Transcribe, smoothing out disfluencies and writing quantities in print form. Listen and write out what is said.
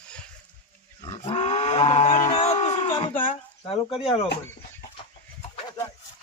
બગાડીને આવ્યો તો શું ચાલુ થાય? ચાલુ કરી આલો મને.